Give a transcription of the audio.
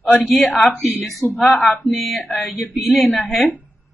और ये आप पी लें। सुबह आपने ये पी लेना है।